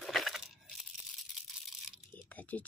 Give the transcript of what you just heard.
Kita cuci.